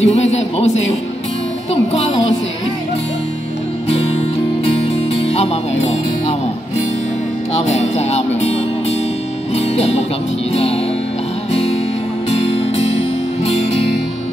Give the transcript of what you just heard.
笑咩啫？唔好笑，都唔關我事。啱唔啱嘅呢個？啱啊，啱嘅，真係啱嘅。啲人錄緊片啊，唉。